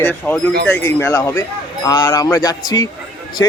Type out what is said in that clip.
সহযোগিতায় এই মেলা হবে। আর আমরা যাচ্ছি সেই।